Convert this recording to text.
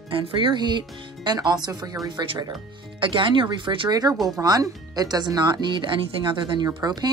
and for your heat and also for your refrigerator. Again, your refrigerator will run. It does not need anything other than your propane.